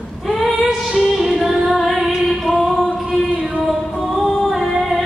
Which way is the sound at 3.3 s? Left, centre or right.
Right.